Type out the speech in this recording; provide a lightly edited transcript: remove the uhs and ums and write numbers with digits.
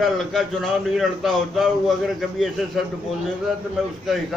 लड़का चुनाव नहीं लड़ता होता और वो अगर कभी ऐसे शब्द बोल देता तो मैं उसका हिसाब।